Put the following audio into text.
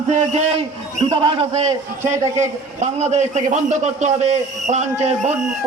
যেই দূতাবাস আছে সেটাকে বাংলাদেশ থেকে বন্ধ করতে হবে। ফ্রান্সের।